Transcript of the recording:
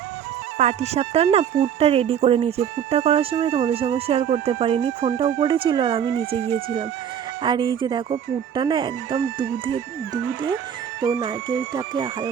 পাটিসাপটার না পুরটা রেডি করে নিয়েছি। পুরটা করার সময় তোমাদের সঙ্গে শেয়ার করতে পারিনি, ফোনটা উপরে ছিল আর আমি নিচে গিয়েছিলাম। আর এই যে দেখো পুরটা না একদম দুধে দুধে তো নারকেলটাকে হালকা।